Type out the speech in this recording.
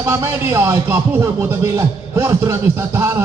Media-aikaa. Puhui muuten Ville Forsströmistä, että hän